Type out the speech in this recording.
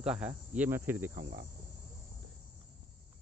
का है, ये मैं फिर दिखाऊंगा आपको।